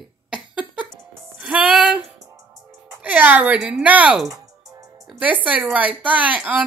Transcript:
Huh? They already know. If they say the right thing,